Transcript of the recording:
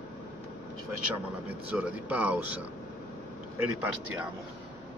Ci facciamo la mezz'ora di pausa e ripartiamo.